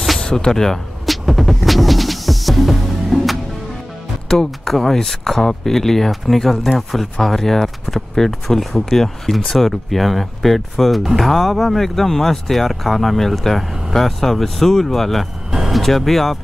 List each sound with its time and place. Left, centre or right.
0.4 s speech: centre
1.0 s music: centre
4.3 s speech: centre